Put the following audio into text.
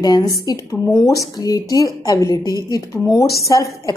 It promotes creative ability, it promotes self.